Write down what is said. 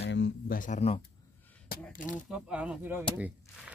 Mbah Sarno. Nek anu piro ya? Oke.